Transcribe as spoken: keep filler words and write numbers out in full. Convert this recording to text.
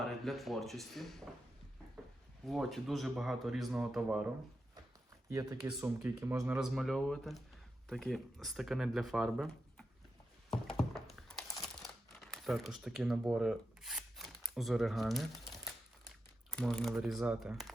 Для творчості. В лоті дуже багато різного товару. Є такі сумки, які можна розмальовувати, такі стакани для фарби. Також такі набори з оригамі. Можна вирізати.